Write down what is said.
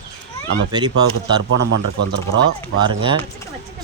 நம்ம பெரியப்பாவுக்கு தர்ப்பணம் பண்ணுறதுக்கு வந்திருக்கிறோம். பாருங்கள்.